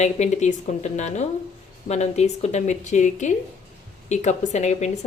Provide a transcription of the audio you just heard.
శనగపిండి తీసుకుంటున్నాను. మనం తీసుకున్న మిర్చికి ఈ కప్పు శనగపిండి.